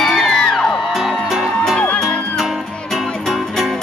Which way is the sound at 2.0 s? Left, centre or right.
Centre.